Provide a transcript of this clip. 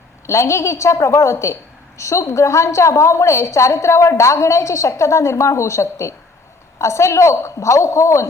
लैंगिक इच्छा प्रबळ होते. शुभ ग्रहांच्या अभावामुळे चारित्र्यावर डाग येण्याची शक्यता निर्माण होऊ शकते. असे लोक भावूक होऊन.